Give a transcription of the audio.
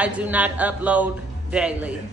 I do not upload daily.